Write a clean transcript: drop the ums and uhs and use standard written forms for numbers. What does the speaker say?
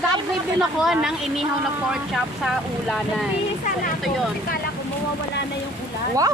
Upgrade din ako ng inihaw na pork chop sa ulanan. So, ito yun. Kala ko mawawala na yung ulan. Wow!